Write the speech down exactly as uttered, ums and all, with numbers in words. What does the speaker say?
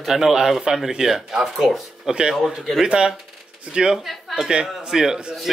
I know I have a family here. Of course. Okay. All together. Rita, see you. Okay, see you.